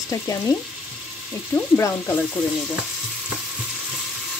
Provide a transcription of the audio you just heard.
আমি একটু brown colour করে নেব।